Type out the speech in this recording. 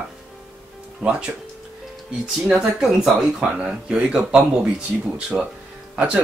Roger，以及呢，在更早一款呢，有一个 Bumblebee 吉普车，它这。